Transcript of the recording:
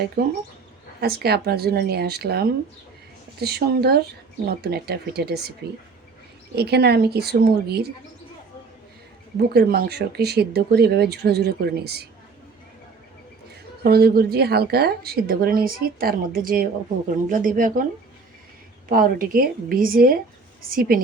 আলাইকুম। আজকে আপনার জন্য নিয়ে আসলাম একটা সুন্দর নতুন একটা পিঠা রেসিপি। এখানে আমি কিছু মুরগির বুকের মাংসকে সিদ্ধ করে এভাবে ঝুড়ো ঝুড়ো করে নিয়েছি। হলুদের গুঁড়ো দিয়ে হালকা সিদ্ধ করে নিয়েছি। তার মধ্যে যে উপকরণগুলো দেবে, এখন পাউরুটিকে ভিজে চিপে।